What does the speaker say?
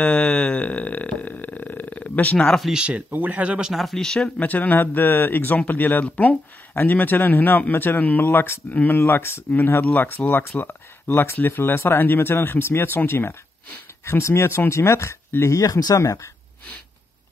باش نعرف l'échelle، أول حاجة باش نعرف l'échelle، مثلا هاد exemple ديال هاد ال plan، عندي مثلا هنا مثلا من هاد l'axe اللي في اليسار عندي مثلا 500 سنتيمتر، 500 سنتيمتر اللي هي 5 متر.